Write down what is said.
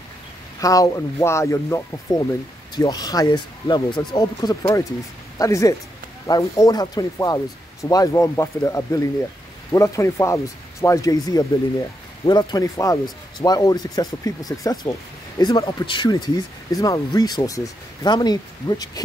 How and why you're not performing to your highest levels. And it's all because of priorities. That is it. Like, we all have 24 hours. So why is Warren Buffett a billionaire? We all have 24 hours. So why is Jay-Z a billionaire? We all have 24 hours. So why are all the successful people successful? It's about opportunities. It's about resources. Because how many rich